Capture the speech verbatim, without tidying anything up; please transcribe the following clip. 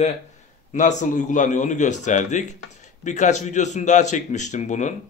Nasıl uygulanıyor onu gösterdik. Birkaç videosunu daha çekmiştim bunun.